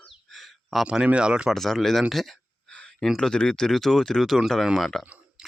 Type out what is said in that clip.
ఆ పని మీద అలవాటు పడతారు. లేదంటే ఇంట్లో తిరుగుతూ తిరుగుతూ ఉంటారనమాట.